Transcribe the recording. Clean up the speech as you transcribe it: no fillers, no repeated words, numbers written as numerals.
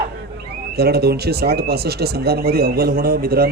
कारण 260-65 संघांमध्ये अव्वल होणं मित्रांनो.